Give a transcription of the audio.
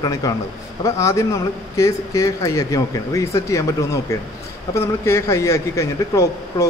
ആണ് കാണുന്നത്. അപ്പോൾ ആദ്യം നമ്മൾ കെ ഹൈ ആക്കി നോക്കുകയാണ്, റീസെറ്റ് ചെയ്യാൻ പറ്റുമെന്ന് നോക്കുകയാണ്. അപ്പോൾ നമ്മൾ കെ ഹൈ ആക്കി കഴിഞ്ഞിട്ട് ക്ലോക്ക്.